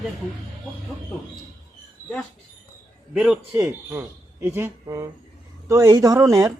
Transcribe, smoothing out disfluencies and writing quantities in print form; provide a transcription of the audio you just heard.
দেখুন খুব ছোট্ট, জাস্ট বেরোচ্ছে, এই যে। তো এই ধরনের।